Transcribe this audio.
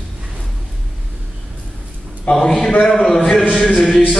Από εκεί και πέρα, από τα γραφεία του ΣΥΡΙΖΑ και.